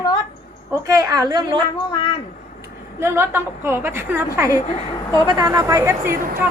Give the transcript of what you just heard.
รถ โอเค เรื่องรถ ที่มาเมื่อวาน เรื่องรถต้องขอประทานอภัย ขอประทานอภัย FC ทุกช่อง